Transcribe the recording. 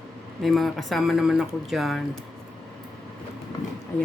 May mga kasama naman ako dyan.